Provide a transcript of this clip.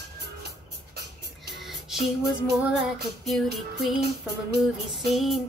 She was more like a beauty queen from a movie scene.